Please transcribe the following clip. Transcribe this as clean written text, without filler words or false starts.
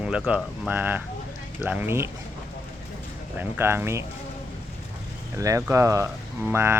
แล้วก็มา หลังนี้ หลังกลางนี้ แล้วก็มา